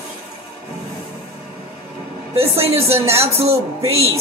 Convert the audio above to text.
This thing is an absolute beast.